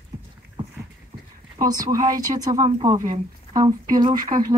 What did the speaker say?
Posłuchajcie, co wam powiem. Tam w pieluszkach.